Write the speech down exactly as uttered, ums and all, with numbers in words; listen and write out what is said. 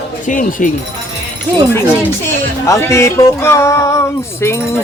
Sing sing. Sing sing. Ang tipo kong sing.